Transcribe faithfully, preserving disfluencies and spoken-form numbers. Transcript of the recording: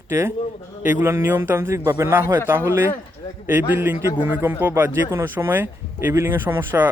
এগুলো নিয়মতান্ত্রিকভাবে না হয়, তাহলে এই বিল্ডিংটি ভূমিকম্প বা যে কোনো সময়ে এই বিল্ডিংয়ের সমস্যা।